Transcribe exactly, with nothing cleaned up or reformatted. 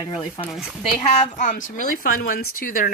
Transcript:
Really fun ones. They have um, some really fun ones too that are